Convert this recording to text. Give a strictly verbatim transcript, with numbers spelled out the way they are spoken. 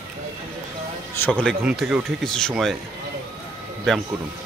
সকালে ঘুম থেকে উঠে কিছু সময় ব্যায়াম করুন।